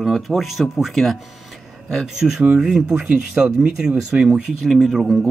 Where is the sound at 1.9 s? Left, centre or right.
Centre.